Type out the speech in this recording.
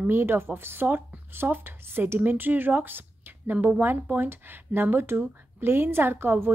Made up of soft sedimentary rocks. Number 1 point. Number 2, plains are covered.